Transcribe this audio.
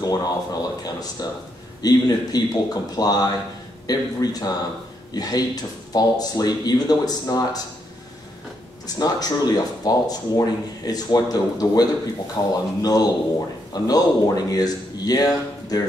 Going off and all that kind of stuff. Even if people comply every time, you hate to falsely, even though it's not truly a false warning, it's what the weather people call a null warning. A null warning is, yeah, there's